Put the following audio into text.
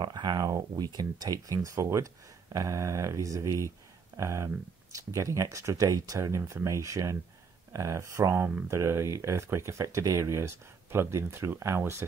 How we can take things forward vis-a-vis getting extra data and information from the earthquake affected areas plugged in through our